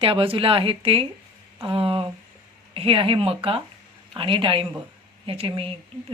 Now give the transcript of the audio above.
त्या बाजूला आहे ते हे आहे मका आणि डाळिंब, याचे मी.